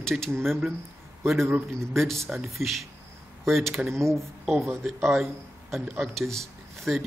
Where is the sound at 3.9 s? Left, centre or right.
Right.